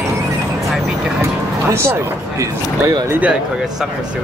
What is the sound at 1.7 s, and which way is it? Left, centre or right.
Speech, right.